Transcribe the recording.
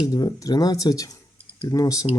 13. Підносимо.